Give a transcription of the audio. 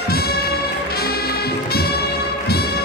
(no speech)